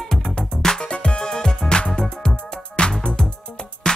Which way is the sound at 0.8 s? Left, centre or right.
Left.